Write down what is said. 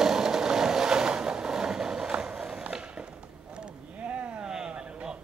Oh yeah!